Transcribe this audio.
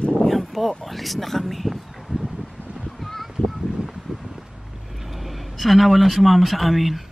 Yan po, alis na kami. Sana walang sumama sa amin.